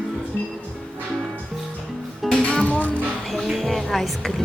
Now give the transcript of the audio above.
하몬 배 아이스크림.